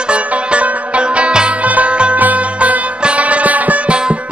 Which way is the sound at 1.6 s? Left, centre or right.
Right.